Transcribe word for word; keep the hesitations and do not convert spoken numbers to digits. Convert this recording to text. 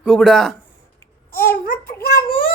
கூப்பிடா.